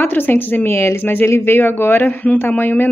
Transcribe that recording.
400 ml, mas ele veio agora num tamanho menor.